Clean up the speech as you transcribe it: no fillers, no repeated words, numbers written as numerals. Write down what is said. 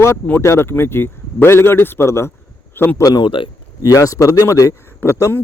सर्वात मोठ्या रकमेची बैलगाडी स्पर्धा संपन्न होत आहे. या स्पर्धेमध्ये प्रथम.